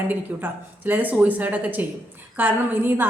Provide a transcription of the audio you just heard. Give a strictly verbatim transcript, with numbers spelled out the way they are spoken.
കേട്ടോ. ചിലർ സൂയിസൈഡൊക്കെ ചെയ്യും. കാരണം ഇനി.